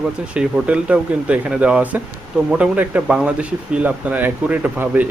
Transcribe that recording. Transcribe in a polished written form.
পাচ্ছেন সেই হোটেলটাও কিন্তু এখানে দেওয়া আছে। তো মোটামুটি একটা বাংলাদেশি ফিল আপনারা অ্যাকুরেটভাবে।